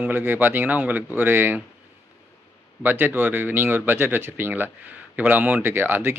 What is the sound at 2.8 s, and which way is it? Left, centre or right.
Speech, right.